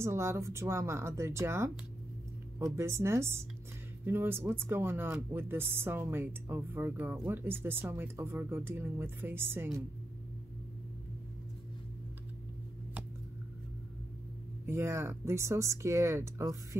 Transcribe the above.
A lot of drama at their job or business. Universe, what's going on with the soulmate of Virgo? What is the soulmate of Virgo dealing with, facing? Yeah, they're so scared of